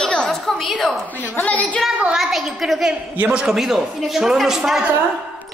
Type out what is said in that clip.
Hemos comido. Hemos hecho una fogata, yo creo que... Y hemos comido. Solo nos falta...